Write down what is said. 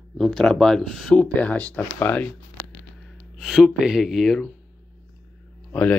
Num trabalho super rastafari, super regueiro. Olha.